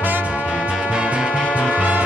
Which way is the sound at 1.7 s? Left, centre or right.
Right.